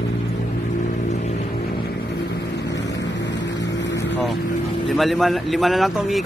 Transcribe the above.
Oh, lima na lang to.